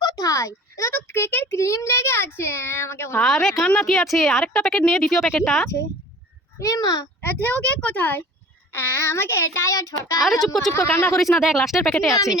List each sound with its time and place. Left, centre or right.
0.0 s a child's voice: left
3.2 s speech: centre
6.6 s a child's voice: left
7.4 s a child's voice: centre
8.7 s child singing: left
10.4 s speech: centre
10.8 s child singing: left
11.2 s speech: centre
12.1 s a child's voice: left